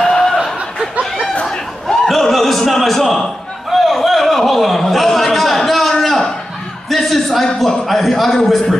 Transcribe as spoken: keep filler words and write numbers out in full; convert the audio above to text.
No, no, this is not my song. Oh, whoa, whoa, hold on, hold on. Oh my God, no, no, no. This is, I look, I, I'm gonna whisper.